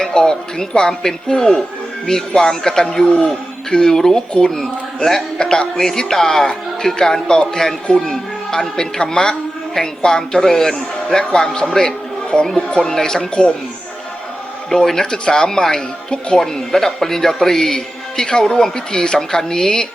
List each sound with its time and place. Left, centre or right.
0.0 s a man's voice: centre
14.7 s a man's voice: centre